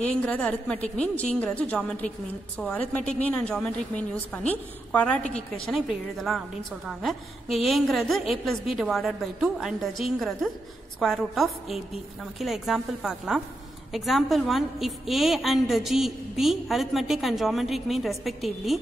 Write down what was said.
ஏங்கிறது arithmetic mean, ஜிங்கிறது geometric mean. So arithmetic mean and geometric mean use பண்ணி quadratic ஈக்குவேஷனை இப்படி எழுதலாம் அப்படின்னு சொல்கிறாங்க. இங்கே ஏங்கிறது a plus b divided by 2 and ஜிங்கிறது square root of ab. நம்ம கீழே எக்ஸாம்பிள் பார்க்கலாம். Example 1, if A and G be arithmetic and geometric mean respectively.